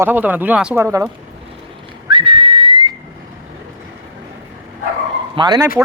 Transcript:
কথা বলতে পারে না, দুজন আসুক আরো, দাঁড়াও। মারে নাই।